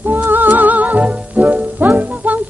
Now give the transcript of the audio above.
黄黄黄。